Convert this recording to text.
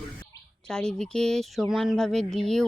চারিদিকে সমানভাবে দিয়ে।